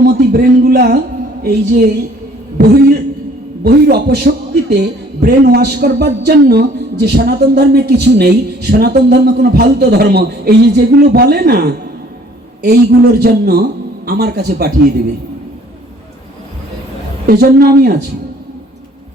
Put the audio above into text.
মতি ব্রেনগুলা এই যে বহির অপশক্তিতে ব্রেন ওয়াশ করবার জন্য যে সনাতন ধর্মে কিছু নেই, সনাতন ধর্ম কোনো ফালতু ধর্ম, এই যে যেগুলো বলে না, এইগুলোর জন্য আমার কাছে পাঠিয়ে দেবে। এজন্য আমি আছি।